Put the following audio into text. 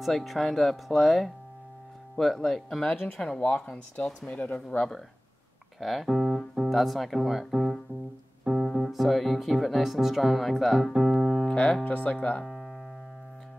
It's like trying to play, what, like, imagine trying to walk on stilts made out of rubber, okay? That's not gonna work. So you keep it nice and strong like that, okay? Just like that.